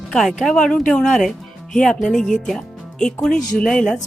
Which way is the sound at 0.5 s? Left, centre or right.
Centre.